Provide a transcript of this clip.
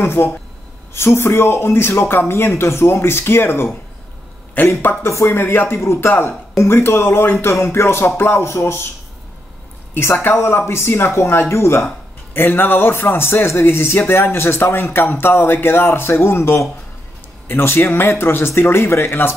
Triunfo, sufrió un dislocamiento en su hombro izquierdo. El impacto fue inmediato y brutal. Un grito de dolor interrumpió los aplausos y sacado de la piscina con ayuda. El nadador francés de 17 años estaba encantado de quedar segundo en los 100 metros de estilo libre en las